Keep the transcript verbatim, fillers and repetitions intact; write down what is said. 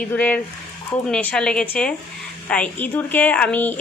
ইঁদুরের খুব নেশা লেগেছে, তাই ইঁদুরকে আমি।